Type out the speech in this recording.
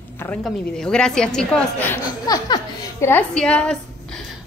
Arranca mi video. Gracias, chicos. Gracias.